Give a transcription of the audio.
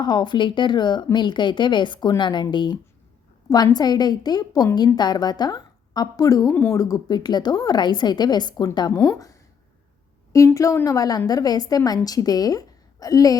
Half litre milk అయితే వేసుకున్నానండి. One side అయితే పొంగిన తర్వాత అప్పుడు 3 గుప్పిట్లతో రైస్ అయితే వేసుకుంటాము. ఇంట్లో ఉన్న వాళ్ళందరూ వేస్తే మంచిదే.